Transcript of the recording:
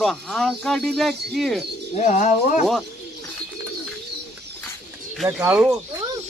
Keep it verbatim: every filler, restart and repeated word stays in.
હા કાઢી નાખીએ. એ હા હો. હો. એટલે કાળુ.